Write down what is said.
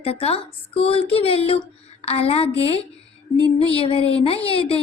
స్కూల్కి వెళ్ళు. అలాగే నిన్ను ఎవరైనా ఏదైనా.